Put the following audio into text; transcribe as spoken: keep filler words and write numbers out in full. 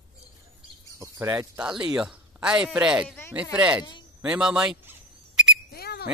O Fred tá ali, ó. Aí, Fred. Vem, Fred. Vem, mamãe. Vem,